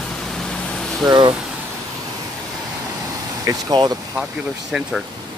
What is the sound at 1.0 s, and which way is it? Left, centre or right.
Speech, right.